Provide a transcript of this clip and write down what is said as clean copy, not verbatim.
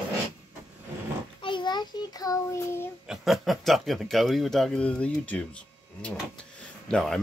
I love you, Cody. I'm talking to Cody. We're talking to the YouTubes. No, I'm.